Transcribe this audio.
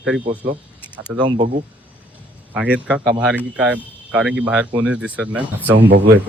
तरी पोचलो. आता जाऊन बघू आहेत का का बाहेर की काय, कारण की बाहेर कोणीच दिसत नाही. जाऊन बघू.